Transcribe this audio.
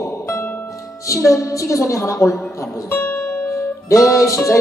시는 지게손이 하나 올라가는 거죠. 네, 시작.